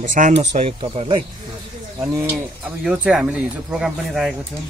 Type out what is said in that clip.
सानो सहयोग तपाईँहरूलाई। अनि अब यो चाहिँ हामीले हिजो प्रोग्राम पनि राखेको थियौँ।